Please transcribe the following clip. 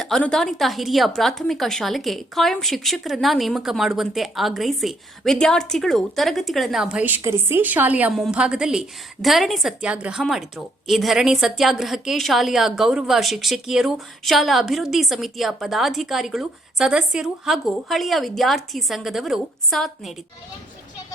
ಅನುದಾನಿತ ಹಿರಿಯ ಪ್ರಾಥಮಿಕ ಶಾಲೆಗೆ ಕಾಯಂ ಶಿಕ್ಷಕರನ್ನ ನೇಮಕ ಮಾಡುವಂತೆ ಆಗ್ರಹಿಸಿ ವಿದ್ಯಾರ್ಥಿಗಳು ತರಗತಿಗಳನ್ನು ಬಹಿಷ್ಕರಿಸಿ ಶಾಲೆಯ ಮುಂಭಾಗದಲ್ಲಿ ಧರಣಿ ಸತ್ಯಾಗ್ರಹ ಮಾಡಿದರು. ಈ ಧರಣಿ ಸತ್ಯಾಗ್ರಹಕ್ಕೆ ಶಾಲೆಯ ಗೌರವ ಶಿಕ್ಷಕಿಯರು, ಶಾಲಾ ಅಭಿವೃದ್ಧಿ ಸಮಿತಿಯ ಪದಾಧಿಕಾರಿಗಳು, ಸದಸ್ಯರು ಹಾಗೂ ಹಳೆಯ ವಿದ್ಯಾರ್ಥಿ ಸಂಘದವರು ಸಾಥ್ ನೀಡಿದರು.